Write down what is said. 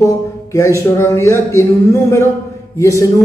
Que hay sobre la unidad tiene un número y ese número.